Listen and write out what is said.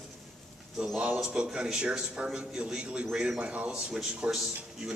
The lawless Polk County Sheriff's Department illegally raided my house, which of course you would